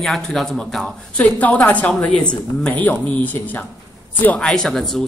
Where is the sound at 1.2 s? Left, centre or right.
Centre.